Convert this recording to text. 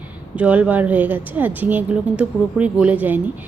জল বার হয়ে গেছে। আর ঝিঙেগুলো কিন্তু পুরোপুরি গলে যায়নি।